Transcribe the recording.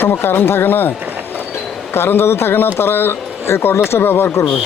সময় কারেন্ট থাকে না, কারেন্ট যাদের থাকে না তারা এই কর্ডলেসটা ব্যবহার করবে।